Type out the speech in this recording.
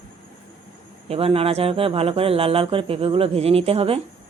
এবার নাড়াচাড়া করে ভালো করে লাল লাল করে পেঁপেগুলো ভেজে নিতে হবে।